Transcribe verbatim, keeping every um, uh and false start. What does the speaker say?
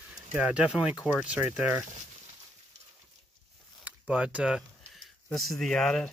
Yeah, definitely quartz right there. But uh, this is the adit.